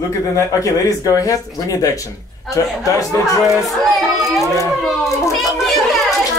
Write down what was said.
Look at the night. Okay, ladies, go ahead. We need action. Touch the dress. Yeah. Thank you guys.